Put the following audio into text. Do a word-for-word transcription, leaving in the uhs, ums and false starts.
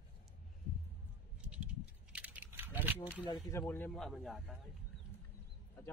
लड़की होती लड़की से बोलने में मजा आता है भाई।